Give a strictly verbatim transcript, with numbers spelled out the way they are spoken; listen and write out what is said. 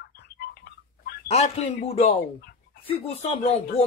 Al clean bouda w. Figi w sanble yon gwo.